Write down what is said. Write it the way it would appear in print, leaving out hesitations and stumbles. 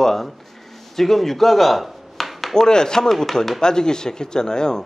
또한 지금 유가가 올해 3월부터 이제 빠지기 시작했잖아요.